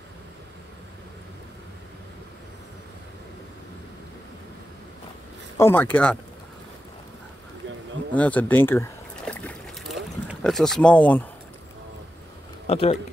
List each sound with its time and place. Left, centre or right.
5.6 s speech: centre
8.1 s a sound: centre
12.6 s speech: left